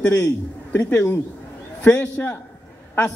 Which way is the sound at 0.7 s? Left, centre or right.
Left.